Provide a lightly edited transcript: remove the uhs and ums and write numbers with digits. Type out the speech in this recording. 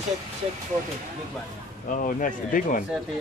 Check 40, big one. Oh, nice. The big one. 30.